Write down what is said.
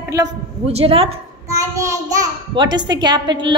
Capital of Gujarat? Gandhinagar. What is the capital